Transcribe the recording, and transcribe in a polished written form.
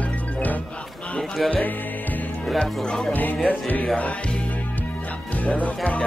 นะครับมีเครือเล็ก เวลาสุกจะมีเนื้อสีเหลือง และรสชาติจะ